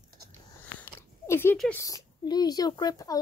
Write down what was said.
If you just lose your grip a